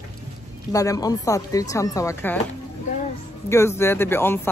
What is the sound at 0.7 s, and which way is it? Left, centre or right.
Speech, centre.